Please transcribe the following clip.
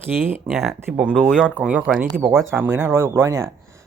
กี้เนี่ยที่ผมดูยอดของยอดของนี้ที่บอกว่า35,000 600เนี่ย